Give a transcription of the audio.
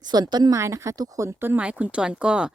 ส่วนต้นไม้นะคะ ทุกคนต้นไม้คุณจรก็